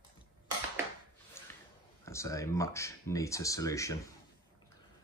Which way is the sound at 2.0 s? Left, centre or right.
Centre.